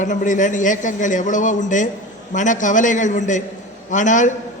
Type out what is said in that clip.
பண்ண முடியலன்னு ஏக்கங்கள் எவ்வளவோ உண்டு, மனக்கவலைகள் உண்டு. ஆனால்